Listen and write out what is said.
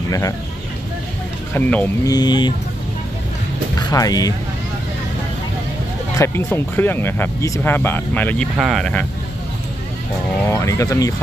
นะฮะ ขนมมี ไข่ปิ้งทรงเครื่องนะครับ25 บาทไม้ละ25นะฮะ อ๋ออันนี้ก็จะมี